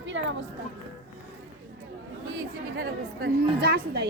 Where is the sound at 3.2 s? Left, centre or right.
Right.